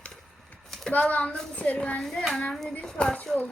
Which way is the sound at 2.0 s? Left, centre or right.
Centre.